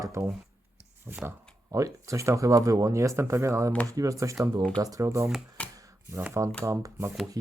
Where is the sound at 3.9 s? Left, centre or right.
Right.